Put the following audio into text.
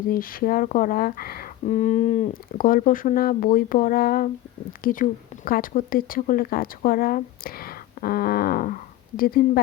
জিনিস শেয়ার করা, গল্প শোনা, বই পড়া, কিছু কাজ করতে ইচ্ছা করলে কাজ করা। যেদিন।